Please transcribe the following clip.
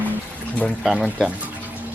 เบิ่งตานวลจันทร์